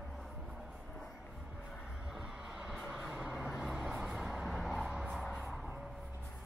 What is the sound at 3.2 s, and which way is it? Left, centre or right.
Vehicle, centre.